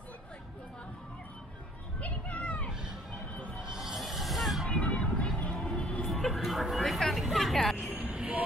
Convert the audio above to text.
They found a kitty cat.